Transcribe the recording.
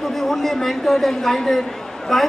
To be only mentored and guided by